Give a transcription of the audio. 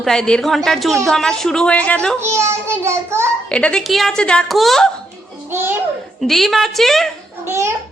প্রায় 1.5 ঘন্টার যুদ্ধ আমার শুরু হয়ে গেল। এটাতে কি আছে দেখো? ডিম আছে।